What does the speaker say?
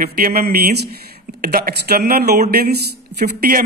50 mm means the external load is 50